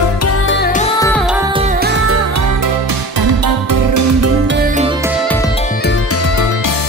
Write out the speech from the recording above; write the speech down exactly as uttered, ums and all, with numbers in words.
Tanpa perundingan.